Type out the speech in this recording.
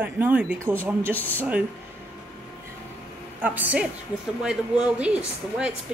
Don't know, because I'm just so upset with the way the world is, the way it's